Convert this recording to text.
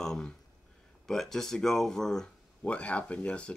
But just to go over what happened yesterday.